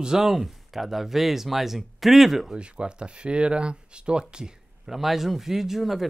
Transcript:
Cada vez mais incrível. Hoje, quarta-feira, estou aqui para mais um vídeo. Na verdade,